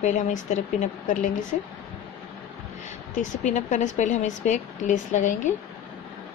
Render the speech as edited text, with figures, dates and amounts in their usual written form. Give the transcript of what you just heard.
पहले हम इस तरह पिनअप कर लेंगे इसे। तो इसे पिनअप करने से पहले हम इस पर एक लेस लगाएंगे।